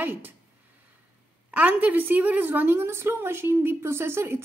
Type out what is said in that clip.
Right? And the receiver is running on a slow machine. The processor